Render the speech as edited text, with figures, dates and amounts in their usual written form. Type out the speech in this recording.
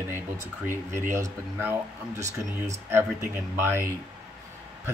Able to create videos, but now I'm just going to use everything in my